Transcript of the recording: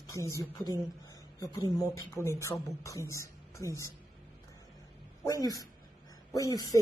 Please, you're putting more people in trouble. Please, please. When you